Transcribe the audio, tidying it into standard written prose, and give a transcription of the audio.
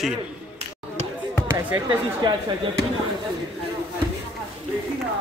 Se te si schiaccia, ti.